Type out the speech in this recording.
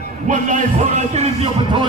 Wallahi saura kiris ya fita.